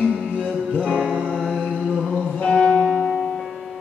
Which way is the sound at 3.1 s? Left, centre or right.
Centre.